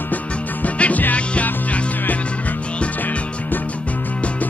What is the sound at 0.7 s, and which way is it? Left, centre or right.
Music, left.